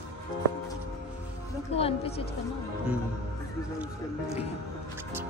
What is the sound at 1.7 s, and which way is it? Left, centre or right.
Speech, left.